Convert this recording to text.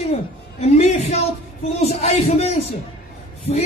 En meer geld voor onze eigen mensen.